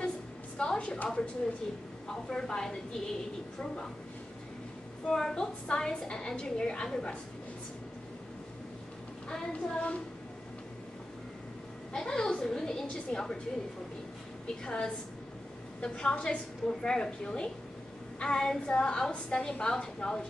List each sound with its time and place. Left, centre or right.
0.6 s a woman's voice: centre
1.0 s child singing: left
2.2 s a woman's voice: centre
5.0 s a woman's voice: centre
9.3 s child singing: left
11.9 s a woman's voice: centre
14.6 s a woman's voice: centre